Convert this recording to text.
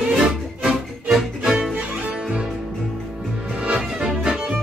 (no speech)